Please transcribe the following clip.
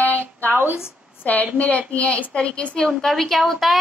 Cause shade में रहती हैं। इस तरीके से उनका भी क्या होता है?